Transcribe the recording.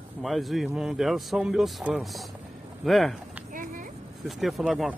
Mas o irmão dela são meus fãs, né? Uhum. Vocês querem falar alguma